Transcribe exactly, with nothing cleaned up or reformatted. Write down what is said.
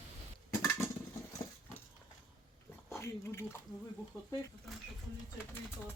І вибух, вибухотех, тому що поліція приїхала.